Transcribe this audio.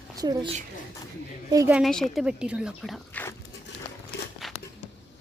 చూడొచ్చు, ఈ గణేష్ అయితే పెట్టిరు లోపల.